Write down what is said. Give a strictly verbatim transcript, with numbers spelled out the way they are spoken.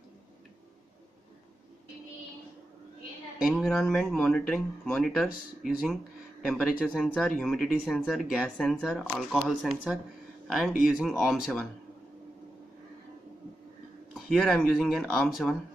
Environment monitoring monitors using temperature sensor, humidity sensor, gas sensor, alcohol sensor, and using A R M seven. Here I am using an A R M seven.